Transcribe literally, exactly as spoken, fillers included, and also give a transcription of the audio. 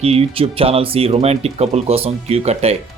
YouTube channels ఈ romantic couple కోసం queue కట్టాయి.